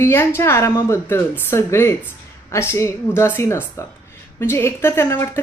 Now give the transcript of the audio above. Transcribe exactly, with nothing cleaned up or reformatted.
स्त्रियांच्या आरामाबद्दल सगळेच असे उदासीन असतात. म्हणजे एकतर त्यांना वाटतं.